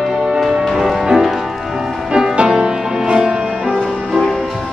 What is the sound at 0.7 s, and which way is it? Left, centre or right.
Music, centre.